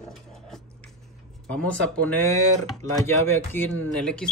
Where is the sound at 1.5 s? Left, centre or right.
Centre.